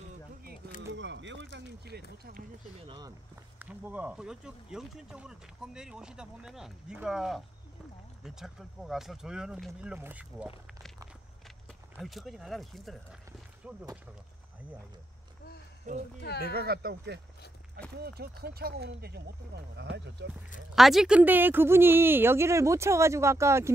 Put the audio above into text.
거기 그 매월당님 집에 도착하셨으면은 형보가 이쪽 영춘 쪽으로 조금 내려오시다 보면은 네가 내 차 끌고 가서 조현우님 일로 모시고 와. 아유, 저까지 가려면 힘들어. 좋은 데 차가. 아니요, 아니요. 저기 내가 갔다 올게. 아, 저 큰 차가 오는데 저 못 들어가는 거야. 아, 저 짧게. 아직 근데 그분이 여기를 못 쳐가지고 아까.